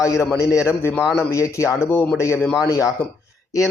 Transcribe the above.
1000 மணி நேரம் விமானம் இயக்கிய அனுபவமுடைய விமானியாகும்.